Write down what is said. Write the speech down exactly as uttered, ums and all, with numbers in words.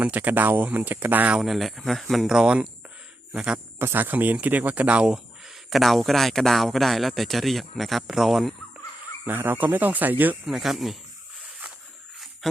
มันจะกระเดา มันจะกระดาวนั่นแหละนะมันร้อน นะครับ ภาษาเขมรที่เรียกว่ากระเดา กระเดาก็ได้กระดาวก็ได้แล้วแต่จะเรียกนะครับ ร้อน นะเราก็ไม่ต้องใส่เยอะนะครับนี่